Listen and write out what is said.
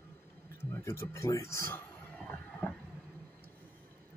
Can I get the plates?